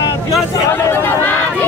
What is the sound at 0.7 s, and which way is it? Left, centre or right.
Chatter, left.